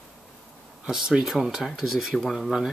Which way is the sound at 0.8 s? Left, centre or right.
Centre.